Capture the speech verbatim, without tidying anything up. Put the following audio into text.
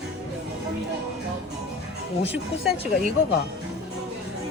오십구 센티미터가 이거가.